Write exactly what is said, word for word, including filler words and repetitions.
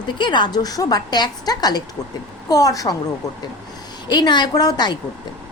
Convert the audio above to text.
থেকে রাজস্ব বা ট্যাক্সটা কালেক্ট করতেন, কর সংগ্রহ করতেন। এই নায়করাও তাই করতেন।